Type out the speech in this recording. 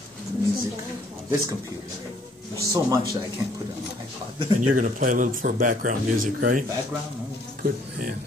Music on this computer. There's so much that I can't put on my iPod. And you're going to play a little for background music, right? Background? No. Good man.